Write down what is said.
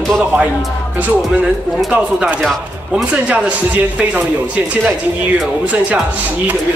多的怀疑，可是我们告诉大家，我们剩下的时间非常的有限，现在已经1月了，我们剩下11个月。